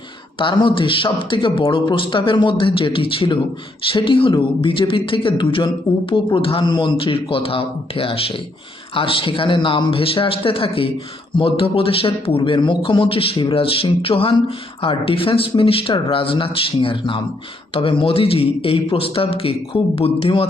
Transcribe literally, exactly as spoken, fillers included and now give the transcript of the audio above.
তার মধ্যে সবথেকে বড় প্রস্তাবের মধ্যে যেটি ছিল, সেটি হলো বিজেপির থেকে দুজন উপপ্রধানমন্ত্রীর কথা উঠে আসে। আর সেখানে নাম ভেসে আসতে থাকে মধ্যপ্রদেশের পূর্বের মুখ্যমন্ত্রী শিবরাজ সিং চৌহান আর ডিফেন্স মিনিস্টার রাজনাথ সিংয়ের নাম। তবে মোদিজি এই প্রস্তাবকে খুব বুদ্ধিমত্তা।